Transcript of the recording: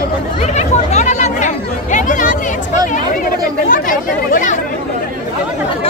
ಬಿಡ್ಬೇಕು, ನೋಡಲ್ಲ ಅಂದ್ರೆ ಏನಾದ್ರೂ ಹೆಚ್ಚು ಕಮ್ಮಿ.